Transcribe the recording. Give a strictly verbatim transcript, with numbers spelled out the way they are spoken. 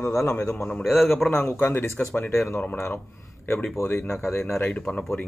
நம்ம எதுவும் பண்ண முடியாது. அதுக்கப்புறம் நாங்கள் உட்காந்து டிஸ்கஸ் பண்ணிகிட்டே இருந்தோம் ரொம்ப நேரம். எப்படி போகுது, என்ன கதை, என்ன ரைடு பண்ண போகிறீங்க.